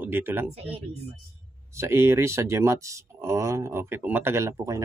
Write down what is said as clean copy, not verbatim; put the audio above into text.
Dito lang? Sa Iris. Sa Iris, sa Jemats. Oh, okay po. Matagal na po kayo.